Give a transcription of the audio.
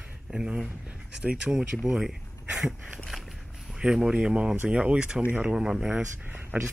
And stay tuned with your boy. Hair More Than Your Moms. And y'all always tell me how to wear my mask. I just